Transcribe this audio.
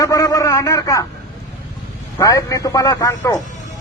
बरोबर राहणार का साहेब? मी तुम्हाला सांगतो.